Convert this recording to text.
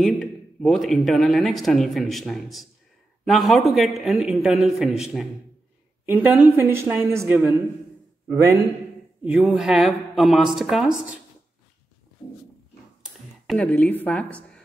Need both internal and external finish lines. Now, how to get an internal finish line? Internal finish line is given when you have a mastercast and a relief wax.